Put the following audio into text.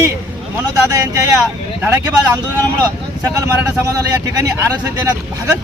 मनोजदादा यांच्या या धडाकेबाज आंदोलनामुळे सकल मराठा समाजाला या ठिकाणी आरक्षण देण्यात भागच.